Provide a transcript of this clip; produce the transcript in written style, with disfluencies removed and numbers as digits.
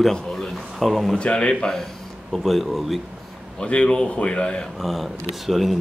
了？ How long? 有一礼拜。 Over a week. 我这落血来啊。 The swelling.